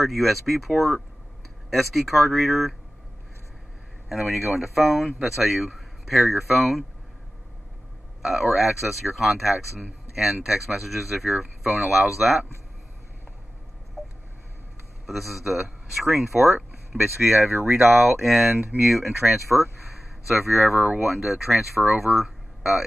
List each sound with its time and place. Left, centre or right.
0.0 s speech: centre
4.1 s speech: centre
8.2 s speech: centre
15.0 s speech: centre
17.4 s speech: right
17.9 s speech: centre